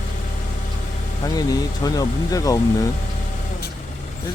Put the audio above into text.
당연히 전혀 문제가 없는.